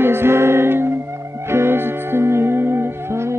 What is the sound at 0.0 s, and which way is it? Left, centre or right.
Music, right.